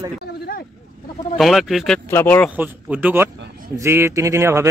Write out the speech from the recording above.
Tangla cricket ক্লাবৰ উদ্যোগত যি তিনিদিনীয়াভাৱে।